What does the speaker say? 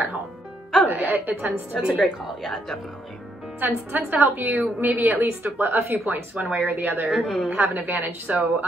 At home. Oh, yeah. It tends to be. That's a great call. Yeah, definitely. Tends to help you maybe at least a few points one way or the other, have an advantage. So.